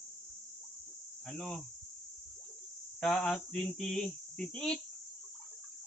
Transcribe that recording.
Ano? Ta 20 28.